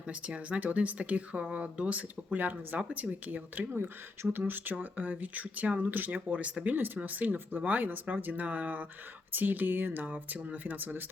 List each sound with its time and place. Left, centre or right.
0.1 s speech: right
6.7 s speech: right